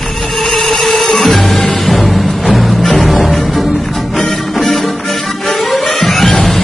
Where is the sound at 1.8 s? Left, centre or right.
Centre.